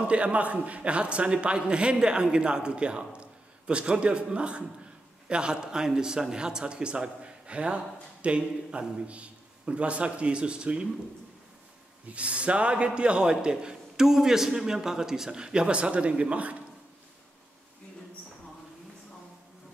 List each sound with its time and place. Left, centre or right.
0.0 s a man's voice: right
12.1 s a man's voice: right